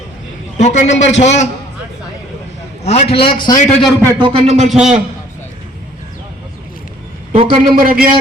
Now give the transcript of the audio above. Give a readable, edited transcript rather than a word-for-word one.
Token number 6, 8,60,000 રૂપિયા, token number 6. Token number 11.